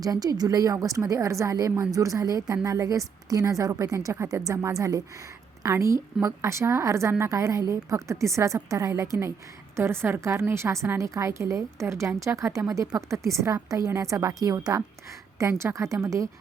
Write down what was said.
ज्यांचे जुलै ऑगस्टमध्ये अर्ज आले, मंजूर झाले, त्यांना लगेच 3000 रुपये त्यांच्या खात्यात जमा झाले. आणि मग अशा अर्जांना काय राहिले? फक्त तिसराच हप्ता राहिला की नाही? तर सरकारने, शासनाने काय केले, तर ज्यांच्या खात्यामध्ये फक्त तिसरा हप्ता येण्याचा बाकी होता त्यांच्या खात्यामध्ये.